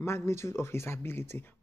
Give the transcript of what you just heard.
Magnitude of his ability.